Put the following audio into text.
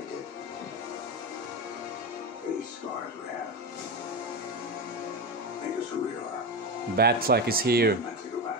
These scars we have make us who we are. Batfleck is here. Meant to go back.